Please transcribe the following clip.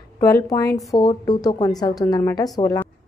12.42తో కొనసాగుతుందన్నమాట. So